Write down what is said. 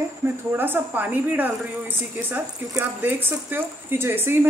मैं थोड़ा सा पानी भी डाल रही हूँ इसी के साथ, क्योंकि आप देख सकते हो कि जैसे ही मैं